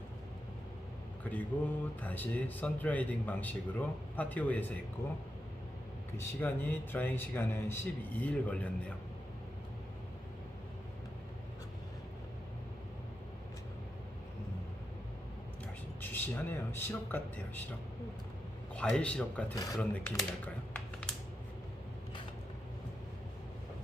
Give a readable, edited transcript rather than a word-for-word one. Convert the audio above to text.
그리고 다시 sun drying 방식으로 patio에서 했고 그 시간이 drying 시간은 12일 걸렸네요. 역시 juicy하네요. 시럽 같아요. 시럽. 과일 시럽 같은 그런 느낌이랄까요?